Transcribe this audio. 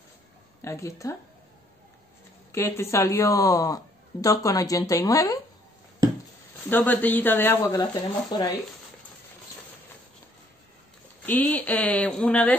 Aquí está. Que este salió 2,89. Dos botellitas de agua que las tenemos por ahí. Y una de